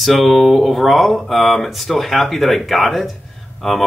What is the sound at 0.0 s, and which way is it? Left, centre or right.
Speech, centre.